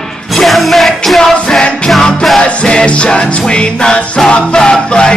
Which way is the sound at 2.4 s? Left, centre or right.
Centre.